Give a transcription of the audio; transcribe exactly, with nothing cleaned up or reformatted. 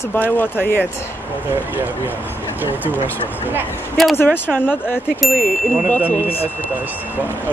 To buy water yet. Well, there, yeah, we have. There were two restaurants there. Yeah, it was a restaurant, not a takeaway in One of them even bottles. advertised. But